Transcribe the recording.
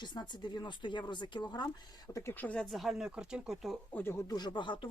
16,90 євро за кілограм. Отак, якщо взяти загальною картинкою, то одягу дуже багато.